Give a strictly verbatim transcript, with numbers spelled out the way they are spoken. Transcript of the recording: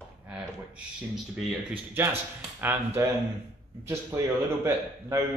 uh, which seems to be acoustic jazz. And um, just play a little bit now.